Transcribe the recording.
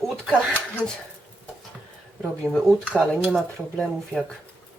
Udka, więc robimy udka, ale nie ma problemów jak.